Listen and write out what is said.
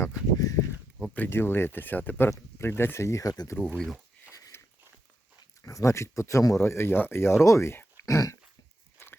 Оприділитися. А тепер прийдеться їхати другою. Значить, по цьому ярові.